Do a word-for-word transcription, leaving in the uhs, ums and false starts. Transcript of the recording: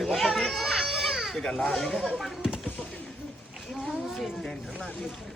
के लाने क्या?